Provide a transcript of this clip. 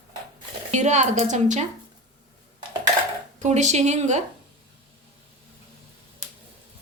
जिरं अर्धा चमचा, थोडीशी हिंग.